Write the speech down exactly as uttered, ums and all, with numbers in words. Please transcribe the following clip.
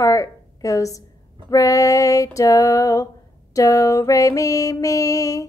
Part goes re, do, do, re, mi, mi.